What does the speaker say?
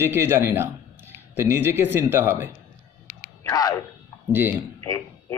নিজেকেই জানি না, তো নিজেকে চিনতে হবে। হ্যাঁ। জি।